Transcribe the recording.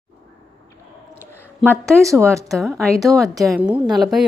మత్తయి సువార్త 5వ అధ్యాయము 40.